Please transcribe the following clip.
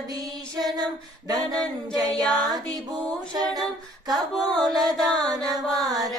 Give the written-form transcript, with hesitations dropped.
भीषणं धनञ्जयादिभूषणं कपोलदानवार.